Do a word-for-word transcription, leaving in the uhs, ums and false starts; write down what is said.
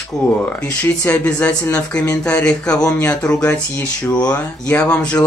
Пишите обязательно в комментариях, кого мне отругать еще. Я вам желаю.